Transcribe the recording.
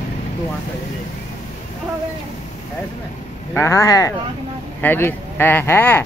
तो वहाँ से हाँ हाँ है जी, है।